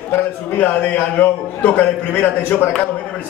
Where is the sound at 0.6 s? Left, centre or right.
Left.